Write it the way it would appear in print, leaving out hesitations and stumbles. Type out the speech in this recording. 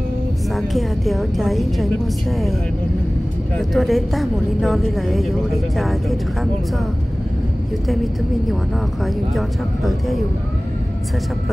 Sáng kia thì ở chạy chạy mua xe rồi tôi đến ta một lần nó đi lại vô đi chạy thì khám choอยู่แต่มีตุ้มีหนัวเนาะขออยู่ยอชอบเปิดที่อยู่ เสื้อชอบ.